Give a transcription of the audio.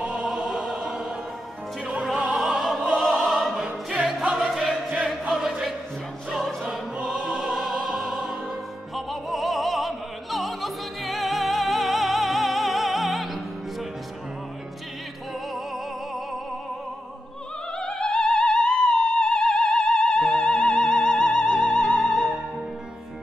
就让我们健康的健，健康的健，享受生活。好把我们浓浓思念，深深寄托。